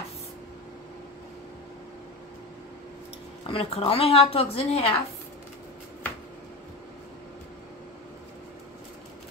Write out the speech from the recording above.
I'm going to cut all my hot dogs in half.